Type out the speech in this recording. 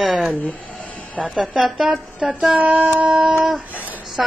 Da da da da da da.